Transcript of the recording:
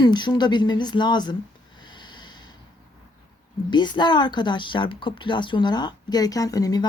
Şunu da bilmemiz lazım. Bizler arkadaşlar bu kapitülasyonlara gereken önemi